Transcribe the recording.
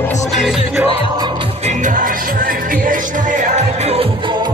Наша вечная любовь.